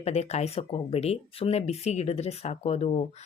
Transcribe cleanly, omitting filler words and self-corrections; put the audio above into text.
ಪದೇ ಕಾಯ್ಸೋಕ್ಕೆ ಹೋಗಬೇಡಿ. ಸುಮ್ಮನೆ ಬಿಸಿಗಿಡಿದ್ರೆ ಸಾಕು, ಅದು.